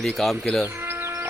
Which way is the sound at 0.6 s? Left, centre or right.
Right.